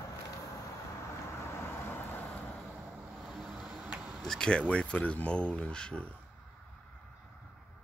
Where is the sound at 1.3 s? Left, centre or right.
Left.